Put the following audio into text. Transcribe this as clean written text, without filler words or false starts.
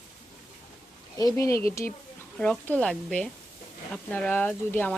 AB negative রক্ত লাগবে। আপনারা যদি আমার